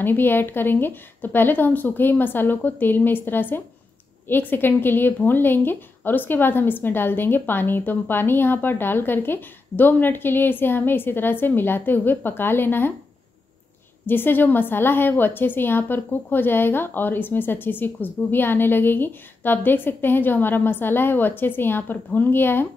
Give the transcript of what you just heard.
पानी भी ऐड करेंगे। तो पहले तो हम सूखे ही मसालों को तेल में इस तरह से 1 सेकंड के लिए भून लेंगे और उसके बाद हम इसमें डाल देंगे पानी। तो पानी यहाँ पर डाल करके 2 मिनट के लिए इसे हमें इसी तरह से मिलाते हुए पका लेना है, जिससे जो मसाला है वो अच्छे से यहाँ पर कुक हो जाएगा और इसमें से अच्छी सी खुशबू भी आने लगेगी। तो आप देख सकते हैं जो हमारा मसाला है वो अच्छे से यहाँ पर भुन गया है।